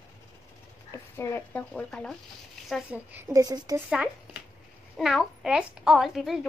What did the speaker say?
To fill it the whole color. So see, this is the sun. Now rest all we will do.